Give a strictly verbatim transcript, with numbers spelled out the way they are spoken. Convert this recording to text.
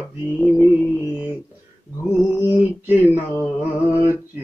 में घूम के नाच।